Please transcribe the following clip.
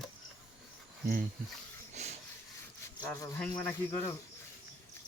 হুম। তারপর ভাঙবে না কি করে?